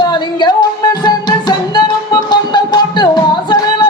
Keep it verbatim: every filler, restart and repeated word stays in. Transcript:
நீங்க ஒண்ணு சேர்ந்து செங்கரும்பு பந்தல் போட்டு வாசலில.